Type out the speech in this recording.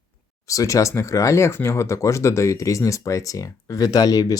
В сучасних реаліях в нього також додають різні спеції. В Італії.